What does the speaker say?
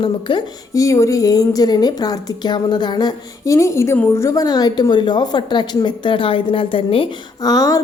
നമുക്ക് ഈ ഒരു ഏഞ്ചലിനെ പ്രാർത്ഥിക്കാവുന്നതാണ്. ഇനി ഇത് മുഴുവനായിട്ടും ഒരു law of attraction method ആയതിനാൽ തന്നെ 6